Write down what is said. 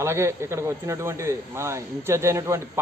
అలాగే ఇక్కడికి వచ్చినటువంటి మన ఇన్ఛార్జ్ అయినటువంటి.